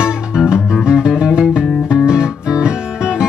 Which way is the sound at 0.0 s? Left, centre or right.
Centre.